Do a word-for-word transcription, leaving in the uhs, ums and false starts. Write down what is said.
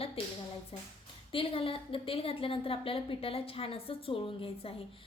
तेल घालायचं आहे. तेल घाला तेल घातल्यानंतर आपल्याला पिठाला छान असं चोळून घ्यायचं आहे.